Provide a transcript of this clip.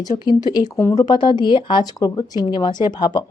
কিন্তু এই কুমড়ো পাতা দিয়ে আজ করব চিংড়ি মাছের ভাপা।